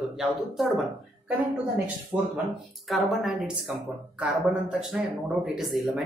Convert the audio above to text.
ಯಾವುದು? Third one. Coming to the next fourth one, carbon and its compound. Carbon ಅಂದ ತಕ್ಷಣ no doubt it is element.